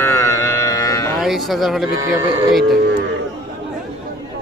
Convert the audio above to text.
22,000 হলে বিক্রি হবে এইটা।